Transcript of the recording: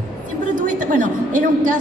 Siempre tuviste, bueno, era un caso.